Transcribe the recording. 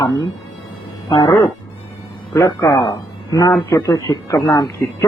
ขันธ์ รูป และก็นามเจตสิกกับนามจิต